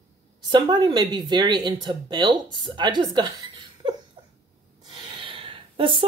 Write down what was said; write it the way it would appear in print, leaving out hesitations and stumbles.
Somebody may be very into belts. I just got... That's so